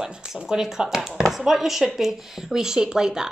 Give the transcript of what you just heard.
So I'm going to cut that off. So what you should be, a wee shape like that.